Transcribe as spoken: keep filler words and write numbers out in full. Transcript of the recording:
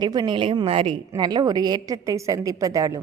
சரிவு நிலையும் மாறி நல்ல ஒரு ஏற்றத்தை சந்திப்பதாலும்.